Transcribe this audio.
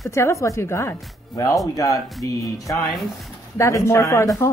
So tell us what you got. Well, we got the chimes. That is more for the home.